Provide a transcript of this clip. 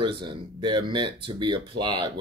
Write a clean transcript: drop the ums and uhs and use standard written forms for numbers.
Prison. They're meant to be applied.